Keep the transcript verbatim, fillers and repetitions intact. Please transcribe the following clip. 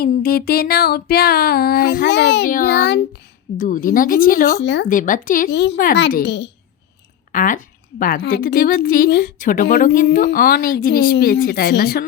দিতে নাও প্যার। Hello everyone, দুদিন আগে ছিল দেবাদ্রির বার্থডে, আর বার্থডেতে দেবাদ্রি ছোট বড় কিন্তু অনেক জিনিস পেয়েছে, তাই না শোনা?